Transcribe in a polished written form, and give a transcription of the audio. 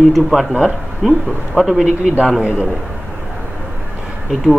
YouTube partner, automatically ডান হয়ে যাবে। একটু।